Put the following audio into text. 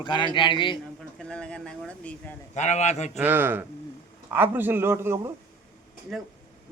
Current ఆడిది. అప్పుడు పిల్లల కన్నా కూడా దీపాలే. తర్వాత వచ్చి ఆపరేషన్ లోటు అప్పుడు లేవు.